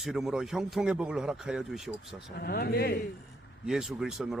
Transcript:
이름으로 형통의 복을 허락하여 주시옵소서. 아멘. 예수 그리스도로.